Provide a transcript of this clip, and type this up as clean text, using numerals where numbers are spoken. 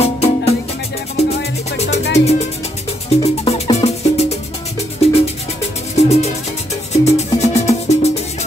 Sabéis que me tiene como que soy el inspector Calle.